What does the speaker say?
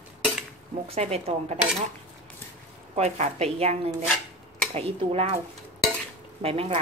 หมกใส่ใบตองก็ได้เนาะ ก้อยขาดไปอีกอย่างหนึ่งเด้ ผักอีตู่ลาว ใบแมงลัก